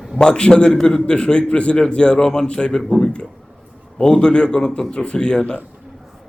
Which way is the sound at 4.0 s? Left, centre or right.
Centre.